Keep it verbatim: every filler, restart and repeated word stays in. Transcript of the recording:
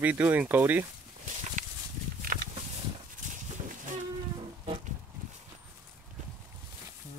Be doing, Cody?